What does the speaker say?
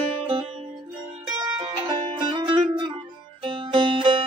(no speech)